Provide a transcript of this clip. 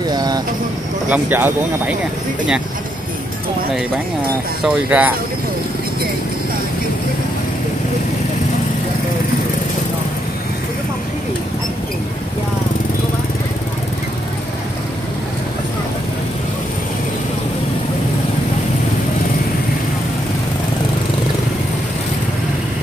Lòng chợ của ngã Bảy nha cả nhà. Đây thì bán xôi ra.